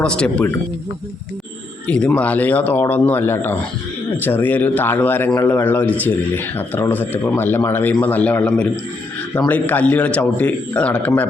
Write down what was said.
Step കിട്ടും. ഇത് മലയോ തോടൊന്നും അല്ല കേട്ടോ, ചെറിയൊരു താഴ്വാരങ്ങളിൽ വെള്ളം ഒലിച്ച് വരില്ലേ, അത്രയുള്ള സെറ്റപ്പ്. നല്ല മഴ പെയ്യുമ്പോൾ നല്ല വെള്ളം വരും. നമ്മൾ ഈ കല്ലുകൾ ചവിട്ടി നടക്കുമ്പോൾ.